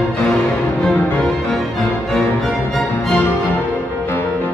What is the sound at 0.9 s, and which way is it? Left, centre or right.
Music, left.